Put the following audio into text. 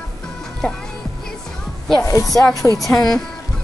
Yeah, it's actually 10.